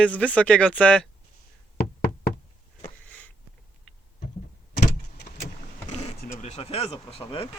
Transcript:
Z wysokiego C. Dzień dobry, szefie, zapraszamy.